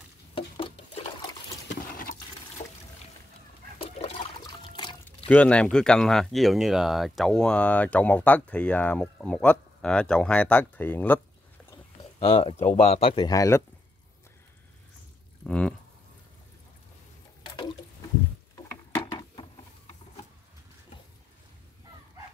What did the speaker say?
Cứ anh em cứ canh ha, ví dụ như là chậu 1 tấc thì một ít, chậu 2 tấc thì 1 lít, chậu 3 tấc thì 2 lít. Ừ.